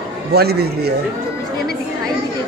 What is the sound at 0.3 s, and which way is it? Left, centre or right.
Speech, right.